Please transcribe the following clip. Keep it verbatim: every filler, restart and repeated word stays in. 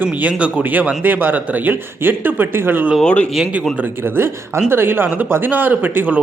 இயங்கக்கூடிய வந்தே பாரத் ரயில் எட்டு பெட்டிகளோடு இயங்கிக் கொண்டிருக்கிறது. அந்த ரயிலானது பதினாறு பெட்டிகளோடு.